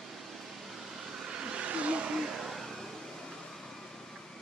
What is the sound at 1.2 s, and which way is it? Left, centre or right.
Vehicle, right.